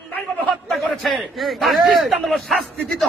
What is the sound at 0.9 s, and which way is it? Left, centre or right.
Speech, centre.